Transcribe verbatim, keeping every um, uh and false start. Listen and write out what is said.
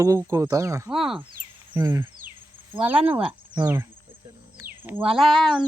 ಹೋಗುತ್ತಾ? ಹ್ಞೂ. ಹ್ಞೂ. ಹೊಲನೂ. ಹಾಂ. ಹೊಲ.